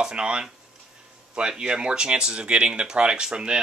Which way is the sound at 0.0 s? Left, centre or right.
Centre.